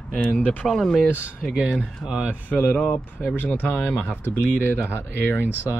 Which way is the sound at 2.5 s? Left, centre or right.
Left.